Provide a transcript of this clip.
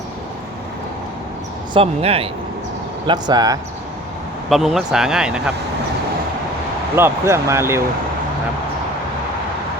ซ่อมง่าย รักษา บำรุงรักษาง่ายนะครับ รอบเครื่องมาเร็วนะครับ